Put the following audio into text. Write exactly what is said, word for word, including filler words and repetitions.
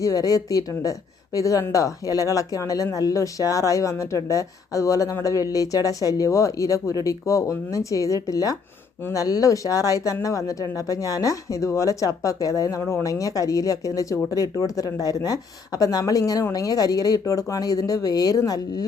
വരെ എത്തിയിട്ടുണ്ട്. അപ്പോൾ ഇത് കണ്ടോ, ഇലകളൊക്കെ ആണെങ്കിലും നല്ല ഉഷാറായി വന്നിട്ടുണ്ട്. അതുപോലെ നമ്മുടെ വെള്ളീച്ചയുടെ ശല്യമോ ഇല കുരുടിക്കോ ഒന്നും ചെയ്തിട്ടില്ല, നല്ല ഉഷാറായി തന്നെ വന്നിട്ടുണ്ട്. അപ്പം ഞാൻ ഇതുപോലെ ചപ്പൊക്കെ, അതായത് നമ്മുടെ ഉണങ്ങിയ കരിയിലൊക്കെ ഇതിന്റെ ചുവട്ടിൽ ഇട്ട് കൊടുത്തിട്ടുണ്ടായിരുന്നേ. അപ്പം നമ്മളിങ്ങനെ ഉണങ്ങിയ കരിയില ഇട്ട് കൊടുക്കുകയാണെങ്കിൽ ഇതിന്റെ വേര് നല്ല